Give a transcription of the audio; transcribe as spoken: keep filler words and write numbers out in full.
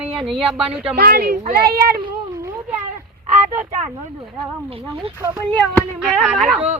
અહીંયા નહીં આવવાનું તમારે. અલે યાર, હું હું કે આ તો ચાનો દોરા, મને હું ખબર લેવાની. મેળા આ કાલે મારો. તો.